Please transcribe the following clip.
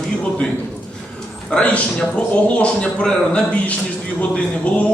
2 години. Рішення про оголошення перерви на більш ніж 2 години. Голову.